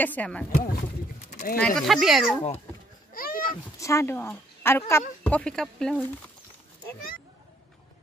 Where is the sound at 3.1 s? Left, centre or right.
Left.